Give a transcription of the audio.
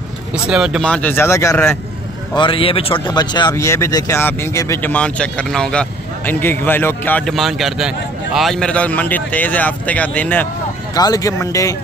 इसलिए वो डिमांड तो ज़्यादा कर रहे हैं। और ये भी छोटे बच्चे हैं, आप ये भी देखें, आप इनके भी डिमांड चेक करना होगा, इनके भाई लोग क्या डिमांड करते हैं। आज मेरे दोस्त मंडी तेज़ है, हफ्ते का दिन है। कल की मंडी।